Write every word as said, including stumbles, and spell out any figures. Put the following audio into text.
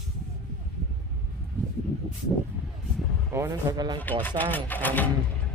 อ๋อนั่นเขากำลังก่อสร้างทำ